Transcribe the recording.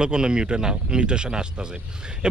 কোনো মিউটেশন আসতেছে।